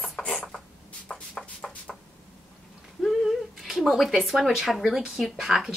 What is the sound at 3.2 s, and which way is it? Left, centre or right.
Speech, centre.